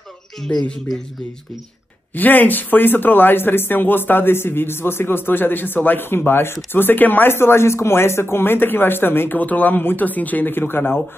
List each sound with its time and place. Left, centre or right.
0.5 s speech: centre
2.1 s speech: left